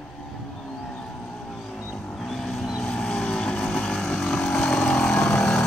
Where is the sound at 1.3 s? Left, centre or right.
Centre.